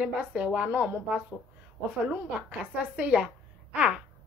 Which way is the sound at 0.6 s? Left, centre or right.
Right.